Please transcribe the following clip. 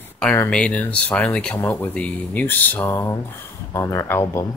Iron Maiden's finally come out with a new song on their album.